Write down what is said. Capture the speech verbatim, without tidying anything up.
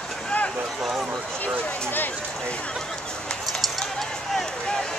But for a whole month straight, he was getting paid.